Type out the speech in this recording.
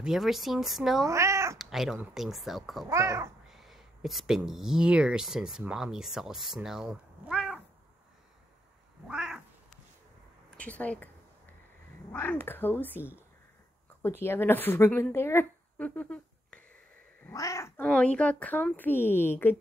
Have you ever seen snow? I don't think so, Coco. It's been years since Mommy saw snow. She's like, I'm cozy. Coco, do you have enough room in there? Oh, you got comfy. Good.